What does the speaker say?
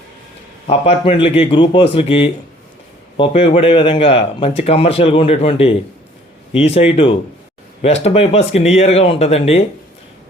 అపార్ట్మెంట్లకి, group హౌస్లకి ఉపయోగపడే విధంగా మంచి కమర్షియల్గా ఉండేటువంటి ఈ సైటు వెస్ట్ బైపాస్కి నియర్గా ఉంటుందండి.